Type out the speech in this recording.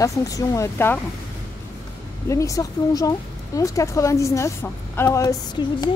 La fonction tare. Le mixeur plongeant, 11,99 €. Alors, c'est ce que je vous disais,